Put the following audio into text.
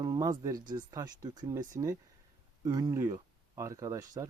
İnanılmaz derecede taş dökülmesini önlüyor arkadaşlar.